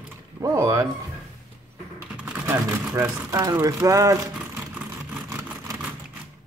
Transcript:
Well, I'm impressed. And with that,